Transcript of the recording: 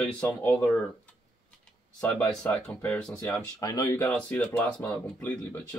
Some other side-by-side comparisons. Yeah, I know you cannot see the plasma completely, but